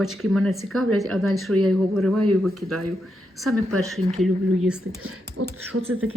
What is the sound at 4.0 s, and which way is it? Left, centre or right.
Speech, centre.